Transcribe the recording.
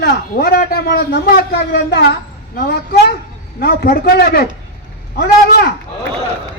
ಹೋರಾಟ ಮಾಡೋದು ನಮ್ಮ ಹಕ್ಕಾಗಿರೋದ್ರಿಂದ ನಾವು ಹಕ್ಕು ನಾವು ಪಡ್ಕೊಳ್ಳೇಬೇಕು, ಹೌದಾ ಅಲ್ವಾ?